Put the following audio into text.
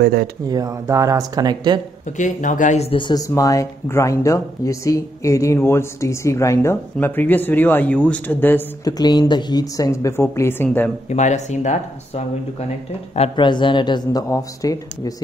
With it. Yeah, that has connected. Okay, now guys, this is my grinder. You see, 18 volts DC grinder. In my previous video, I used this to clean the heat sinks before placing them. You might have seen that. So I'm going to connect it. At present, it is in the off state. You see.